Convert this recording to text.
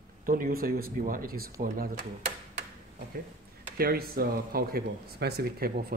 Don't use the USB 1, it is for another tool. Okay, here is the power cable, specific cable for